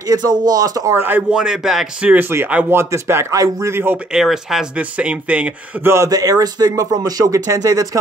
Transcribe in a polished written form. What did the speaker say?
It's a lost art. I want it back. Seriously, I want this back. I really hope Eris has this same thing. The Eris Figma from Mushoku Tensei that's